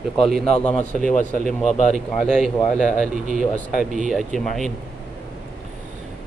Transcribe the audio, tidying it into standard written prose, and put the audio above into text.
Biqaulina Allahumma shalli wa sallim wa barik alaihi wa ala alihi wa ashabihi ajma'in.